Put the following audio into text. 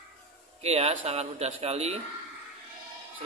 Oke ya, sangat mudah sekali.